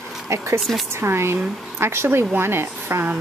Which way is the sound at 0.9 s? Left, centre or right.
Right.